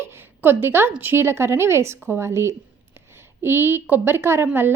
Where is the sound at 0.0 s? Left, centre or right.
Right.